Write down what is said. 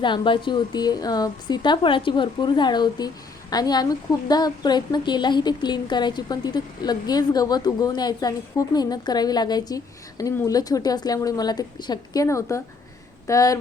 जांबाची होती, सीताफळाची भरपूर झाडं होती. आणि आम्ही खूपदा प्रयत्न केलाही ते क्लीन करायची, पण तिथे लगेच गवत उगवून यायचं आणि खूप मेहनत करावी लागायची आणि मुलं छोटे असल्यामुळे मला ते शक्य नव्हतं. तर.